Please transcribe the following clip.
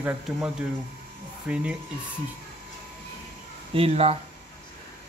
Directement de venir ici. Et là,